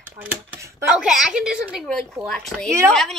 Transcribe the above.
But okay, I can do something really cool actually. You don't have any.